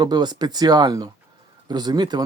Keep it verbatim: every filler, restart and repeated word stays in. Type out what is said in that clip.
Робила спеціально. Розумієте,